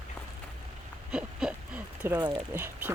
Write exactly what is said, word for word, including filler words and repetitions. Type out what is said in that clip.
들어가야 돼요. 비.